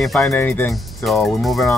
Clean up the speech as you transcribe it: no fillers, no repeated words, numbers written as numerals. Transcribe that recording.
Didn't find anything, so we're moving on.